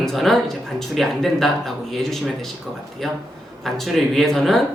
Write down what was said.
문서는 이제 반출이 안 된다라고 이해해 주시면 되실 것 같아요. 반출을 위해서는